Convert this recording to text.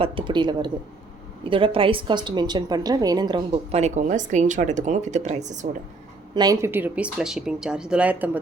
10 பிடியில் வருது. இதோட price cost mention பண்ணுறேன். வேணுங்கிறவங்க புக் பண்ணிக்கோங்க. ஸ்க்ரீன்ஷாட் எடுத்துக்கோங்க வித் ப்ரைஸஸோட. ₹950 plus shipping charge. 950.